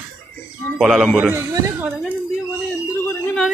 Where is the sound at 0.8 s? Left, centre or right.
Centre.